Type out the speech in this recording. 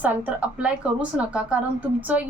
असाल तर अप्लाय करूच नका, कारण तुमचं.